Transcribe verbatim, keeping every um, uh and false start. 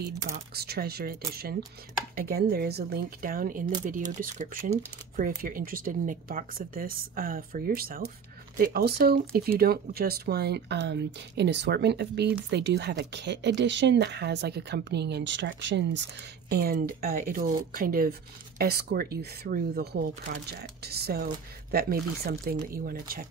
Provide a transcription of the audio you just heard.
Bead Box Treasure Edition. Again, there is a link down in the video description for if you're interested in a box of this uh, for yourself. They also, if you don't just want um, an assortment of beads, they do have a kit edition that has like accompanying instructions, and uh, it'll kind of escort you through the whole project. So that may be something that you want to check.